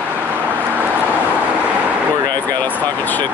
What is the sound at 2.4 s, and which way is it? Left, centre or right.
Speech, left.